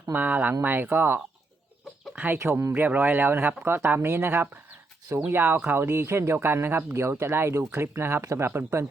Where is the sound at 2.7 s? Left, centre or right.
Right.